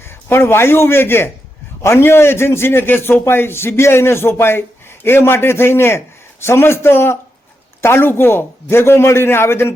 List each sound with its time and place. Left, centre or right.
0.0 s a man's voice: left